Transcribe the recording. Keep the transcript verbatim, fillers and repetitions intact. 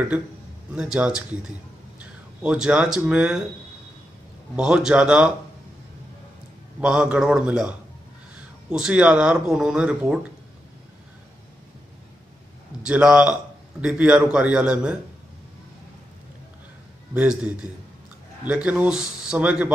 ने जांच की थी और जांच में बहुत ज़्यादा वहाँ गड़बड़ मिला। उसी आधार पर उन्होंने रिपोर्ट जिला D P R O कार्यालय में भेज दी थी, लेकिन उस समय के।